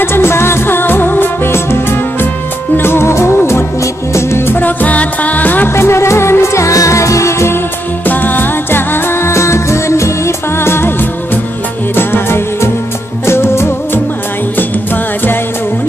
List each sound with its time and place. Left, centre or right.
0.0 s music: left
4.6 s music: left
5.7 s music: left
8.0 s music: left